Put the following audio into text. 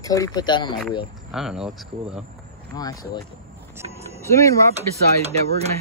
Cody put that on my wheel. I don't know, looks cool though. I don't actually like it. So me and Robert decided that we're gonna